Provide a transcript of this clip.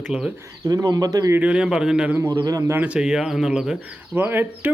ഇതിന് മുമ്പത്തെ വീഡിയോയിൽ ഞാൻ പറഞ്ഞിട്ടുണ്ടായിരുന്നു മുറിവിന് എന്താണ് ചെയ്യുക എന്നുള്ളത്. അപ്പോൾ ഏറ്റവും